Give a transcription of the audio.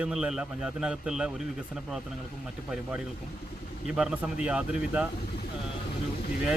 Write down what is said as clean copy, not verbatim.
എന്നുള്ളതല്ല, പഞ്ചായത്തിനകത്തുള്ള ഒരു വികസന പ്രവർത്തനങ്ങൾക്കും മറ്റു പരിപാടികൾക്കും ഈ ഭരണസമിതി യാതൊരുവിധ ഒരു വിവേചനം.